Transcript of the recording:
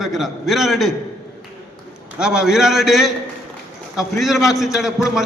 దగ్గర వీరారెడ్డి రాబా, వీరారెడ్డి ఆ freezer box ఇచ్చాడు, ఎప్పుడు.